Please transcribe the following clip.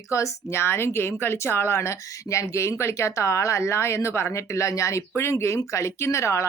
Because ഞാനും game കളിച്ച ആളാണ്. ഞാൻ ഗെയിം കളിക്കാത്ത ആളല്ല എന്ന് പറഞ്ഞിട്ടില്ല. ഞാൻ ഇപ്പോഴും ഗെയിം കളിക്കുന്ന ഒരാളാണ്.